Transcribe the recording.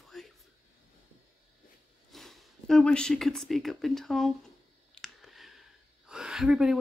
Wife. I wish she could speak up and tell everybody.